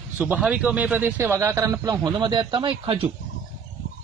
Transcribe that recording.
ස්වභාවිකව මේ ප්‍රදේශයේ වගා කරන්න පුළුවන් හොඳම දෙයක් තමයි කජු.